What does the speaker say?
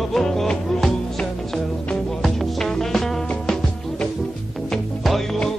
Book of rules and tell me what you see. Are you